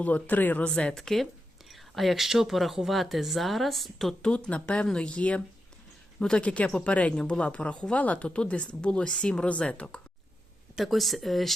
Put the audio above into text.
Було три розетки. А якщо порахувати зараз, то тут, напевно, є, ну так як я попередньо була порахувала, то тут десь було 7 розеток. Так ось.